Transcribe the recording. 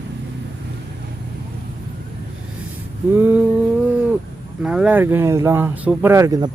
நல்லா இருக்குங்க, இதெல்லாம் சூப்பராக இருக்குது இந்த.